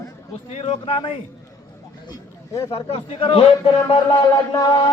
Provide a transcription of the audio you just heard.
कुस्ती रोकना नहीं, कुस्ती करो. एक नंबरला लढणारा.